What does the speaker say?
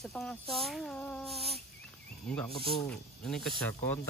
8.30. Enggak, aku tuh ini kejar konten.